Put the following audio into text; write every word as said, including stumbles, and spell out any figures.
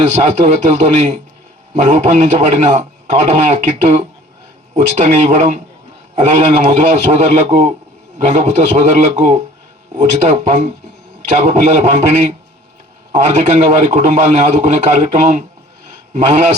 శాస్త్రవేత్తలతోని మరి రూపొందించబడిన కాటమయ్య కిట్టు ఉచితంగా ఇవ్వడం, అదేవిధంగా ముదిరాజ్ సోదరులకు, గంగపుత్ర సోదరులకు ఉచిత పం చేప పిల్లల పంపిణీ, ఆర్థికంగా వారి కుటుంబాలని ఆదుకునే కార్యక్రమం, మహిళా.